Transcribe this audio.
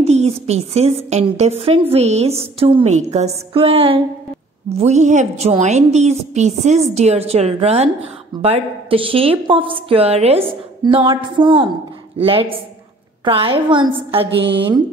These pieces in different ways to make a square. We have joined these pieces, dear children, but the shape of square is not formed. Let's try once again.